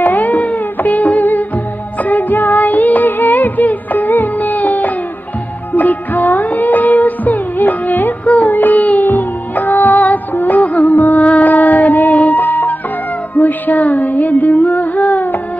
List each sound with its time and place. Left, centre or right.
0.0 s music: left